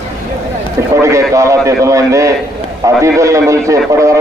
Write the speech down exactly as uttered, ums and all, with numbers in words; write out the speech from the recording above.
ఇప్పటికే కాలాతీతమైంది. అతిథుల్ని పిలిచి ఇప్పటి వరకు.